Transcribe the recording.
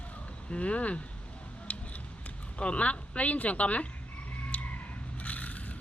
กรอบมากได้ยินเสียงกรอบไหม?